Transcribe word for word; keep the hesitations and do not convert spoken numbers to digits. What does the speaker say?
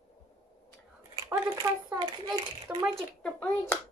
Orada kaç saattir acıktım, acıktım, acıktım.